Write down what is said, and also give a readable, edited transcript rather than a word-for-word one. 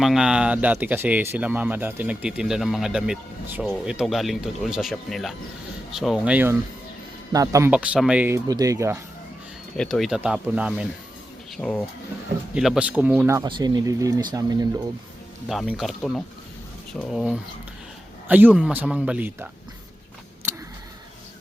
Mga dati kasi sila mama dati nagtitinda ng mga damit. So ito galing to doon sa shop nila. So ngayon natambak sa may bodega. Ito itatapon namin. So ilabas ko muna kasi nililinis namin yung loob. Daming karton, no? So ayun, masamang balita.